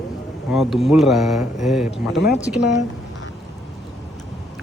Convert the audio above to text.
దుమ్ములు రా. ఏ మటనా చికెనా?